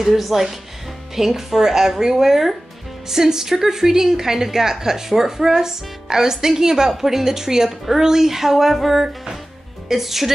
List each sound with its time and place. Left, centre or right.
0.0 s a woman's voice: centre